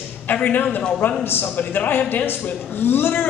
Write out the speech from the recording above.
Every now and then I'll run into somebody that I have danced with literally.